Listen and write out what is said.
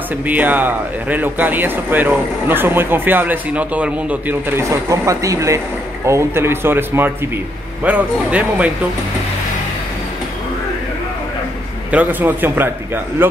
Envía red local y eso, pero no son muy confiables y no todo el mundo tiene un televisor compatible o un televisor Smart TV. Bueno, de momento creo que es una opción práctica. Lo